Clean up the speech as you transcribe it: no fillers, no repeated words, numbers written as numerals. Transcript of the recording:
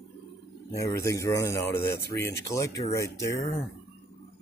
Everything's running out of that 3-inch collector right there.